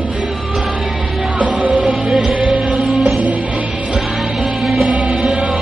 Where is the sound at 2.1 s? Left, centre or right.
Right.